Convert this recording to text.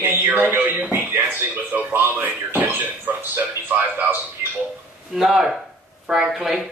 A year ago, you'd be dancing with Obama in your kitchen in front of 75,000 people? No, frankly.